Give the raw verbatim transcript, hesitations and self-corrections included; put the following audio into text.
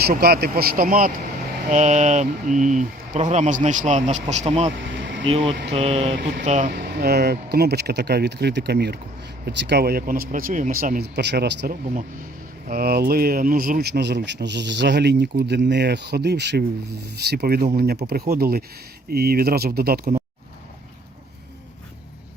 Шукати поштомат. Е, м, програма знайшла наш поштомат. І от е, тут та е, кнопочка така «відкрити комірку». От цікаво, як воно спрацює. Ми самі перший раз це робимо. Але ну, зручно, зручно. З- Взагалі нікуди не ходивши, всі повідомлення поприходили і відразу в додатку.